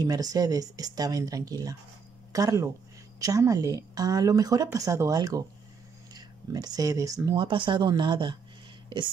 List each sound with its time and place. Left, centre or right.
0.0 s a woman's voice: centre